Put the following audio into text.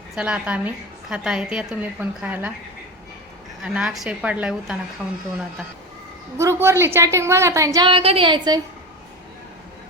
चला, आता आम्ही खात आहेत, या तुम्ही पण खायला. आणि अक्षय पडलाय उताना खाऊन पिऊन. आता ग्रुपवरली चॅटिंग बघा. आणि जेवाय कधी यायचंय?